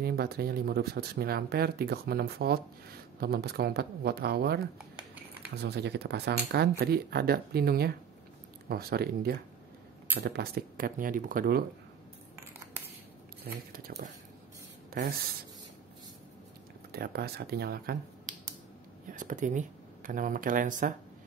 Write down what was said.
Ini baterainya 5100 mAh, 3,6 volt, 18,4 watt hour. Langsung saja kita pasangkan. Tadi ada pelindungnya. Oh sorry, ini dia. Ada plastik capnya, dibuka dulu. Oke, kita coba tes seperti apa saat dinyalakan. Ya, seperti ini, karena memakai lensa.